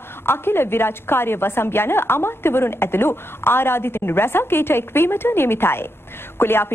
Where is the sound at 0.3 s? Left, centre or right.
Left.